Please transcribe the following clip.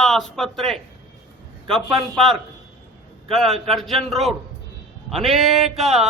ಆಸ್ಪತ್ರೆ, Cubbon park, Curzon road, ಅನೇಕ.